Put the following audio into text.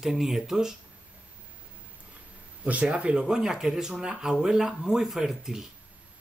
Nietos. O sea, Filogoña, que eres una abuela muy fértil.